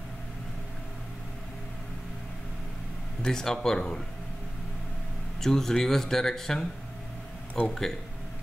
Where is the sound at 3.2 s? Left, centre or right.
Centre.